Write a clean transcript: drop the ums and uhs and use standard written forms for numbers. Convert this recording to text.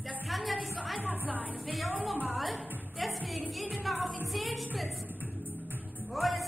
Das kann ja nicht so einfach sein. Das wäre ja unnormal. Deswegen gehen wir mal auf die Zehenspitzen. Oh, jetzt.